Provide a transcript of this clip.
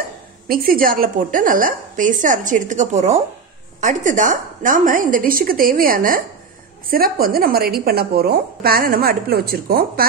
Mixie ஜாரில் போட்டு நல்லா பேஸ்ட்டாக அரைச்சி எடுத்துக்க போகிறோம். அடுத்ததாக நாம் இந்த டிஷ்ஷுக்கு தேவையான சிரப் வந்து நம்ம ரெடி பண்ண போகிறோம். பேனை நம்ம அடுப்பில் வச்சுருக்கோம்.